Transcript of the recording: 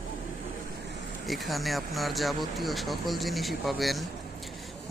এখানে আপনার যাবতীয় সকল জিনিসই পাবেন।